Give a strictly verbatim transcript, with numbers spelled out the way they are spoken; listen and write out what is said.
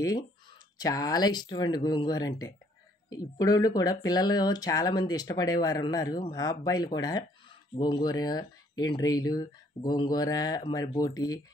చాలా ఇష్టం అండి గోంగూర అంటే. ఇప్పుడోళ్ళు కూడా పిల్లలు చాలామంది ఇష్టపడేవారు ఉన్నారు. మా అబ్బాయిలు కూడా గోంగూర ఎండ్రాయిలు, గోంగూర మరి బోటి.